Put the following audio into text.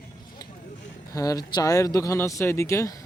আর চায়ের দোকান আছে এদিকে।